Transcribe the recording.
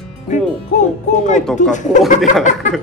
こうとかこうではなく。